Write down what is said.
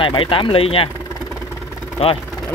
Này 78 ly nha. Rồi.